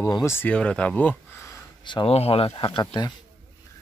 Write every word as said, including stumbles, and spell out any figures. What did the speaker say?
Tablomiz yevro tablo. Salon holati haqiqatdan ham.